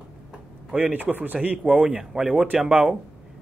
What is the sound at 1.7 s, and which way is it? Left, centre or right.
Speech, centre.